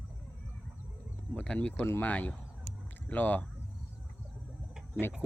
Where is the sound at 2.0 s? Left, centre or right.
Left.